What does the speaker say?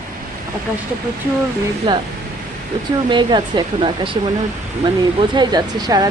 আকাশটা প্রচুর মেঘলা, প্রচুর মেঘ আছে এখন আকাশে, মনে মানে বোঝাই যাচ্ছে সারা।